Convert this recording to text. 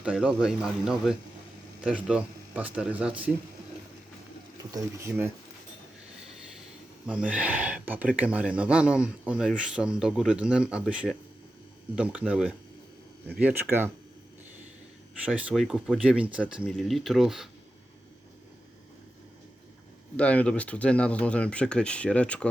Koktajlowy i malinowy też do pasteryzacji. Tutaj widzimy, mamy paprykę marynowaną. One już są do góry dnem, aby się domknęły wieczka. 6 słoików po 900 ml. Dajemy do wystudzenia, możemy przykryć ściereczką.